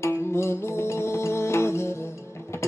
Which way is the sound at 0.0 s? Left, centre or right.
Left.